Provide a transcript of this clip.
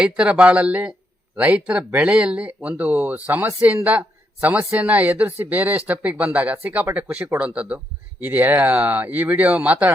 ರೈತರ ಬಾಳಲ್ಲಿ, ರೈತರ ಬೆಳೆಯಲ್ಲಿ ಒಂದು ಸಮಸ್ಯೆಯಿಂದ ಸಮಸ್ಯೆನ ಎದುರಿಸಿ ಬೇರೆ ಸ್ಟೆಪ್ಪಿಗೆ ಬಂದಾಗ ಸಿಕ್ಕಾಪಟ್ಟೆ ಖುಷಿ ಕೊಡುವಂಥದ್ದು ಇದು. ಈ ವಿಡಿಯೋ ಮಾತಾಡೋಣ.